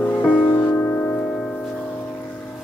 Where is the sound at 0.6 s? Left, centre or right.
Left.